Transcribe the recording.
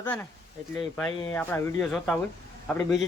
હતા ને, એટલે એ ભાઈ આપણા વીડિયો જોતા હોય. આપણી બીજી.